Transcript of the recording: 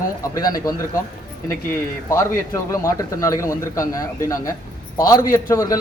அப்படிதான் இன்னைக்கு வந்திருக்கோம். இன்னைக்கு பார்வையற்றவர்களும் மாற்றுத்திறனாளிகளும் வந்திருக்காங்க அப்படின்னாங்க. பார்வையற்றவர்கள்.